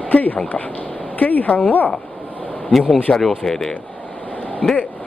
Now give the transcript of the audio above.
京阪か。京阪は日本車両製で、